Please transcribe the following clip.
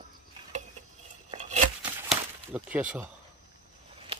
이렇게 해서.